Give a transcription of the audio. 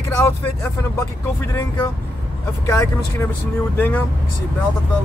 Lekker outfit, even een bakje koffie drinken. Even kijken, misschien hebben ze nieuwe dingen. Ik ben altijd wel.